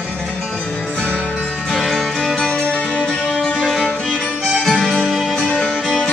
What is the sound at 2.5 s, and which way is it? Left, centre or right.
Music, left.